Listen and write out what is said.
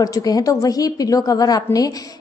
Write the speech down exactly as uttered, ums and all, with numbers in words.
कर चुके हैं तो वही पिलो कवर आपने।